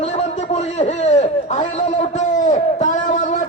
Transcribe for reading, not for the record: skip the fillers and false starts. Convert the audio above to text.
म्हणते पोरगी ही आईला लवटे. टाळ्या वाजवा.